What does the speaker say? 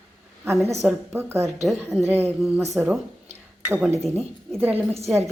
ಆಮೇಲೆ ಸ್ವಲ್ಪ ಕರ್ಡ್ ಅಂದರೆ ಮೊಸರು ತೊಗೊಂಡಿದ್ದೀನಿ. ಇದರಲ್ಲಿ ಮಿಕ್ಸಿ ಜಾರಿಗೆ.